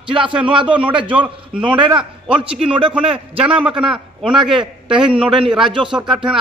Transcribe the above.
ᱪᱮᱫᱟᱜ ᱥᱮ ᱱᱚᱣᱟ ᱫᱚ ᱱᱚᱰᱮᱱᱟᱜ ᱚᱞᱪᱤᱠᱤ ᱱᱚᱰᱮ ᱠᱷᱚᱱᱮ ᱡᱟᱱᱟᱢ ᱟᱠᱟᱱᱟ᱾ ᱚᱱᱟᱜᱮ ᱛᱮᱦᱮᱧ ᱱᱚᱰᱮᱱᱤᱡ ᱨᱟᱡᱽᱡᱚ ᱥᱚᱨᱠᱟᱨ ᱴᱷᱮᱱ।